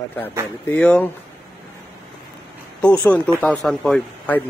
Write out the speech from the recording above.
Travel. Ito yung Tucson 2005.